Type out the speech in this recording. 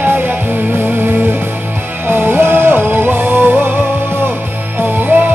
く。 Oh, oh, oh, oh, oh.